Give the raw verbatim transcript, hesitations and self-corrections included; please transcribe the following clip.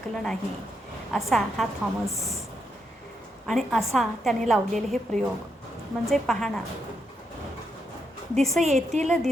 नाही असा हा थॉमस आणि असा त्याने लावलेले हे प्रयोग. म्हणजे पहा ना, दिस येतील.